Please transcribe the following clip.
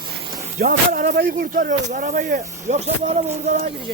Cafer, arabayı kurtarıyoruz arabayı. Yoksa bu araba hurdalığa gidecek.